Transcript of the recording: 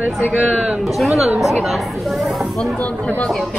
지금 주문한 음식이 나왔습니다. 완전 대박이에요.